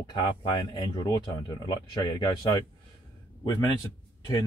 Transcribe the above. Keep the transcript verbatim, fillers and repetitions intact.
CarPlay and Android Auto into it. I'd like to show you how to go. So we've managed to turn